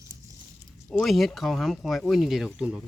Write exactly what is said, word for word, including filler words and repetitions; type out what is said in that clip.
โอ้ยเห็ดเขาหำคอยโอ้ยนี่เด็ดดอกตุ่มดอก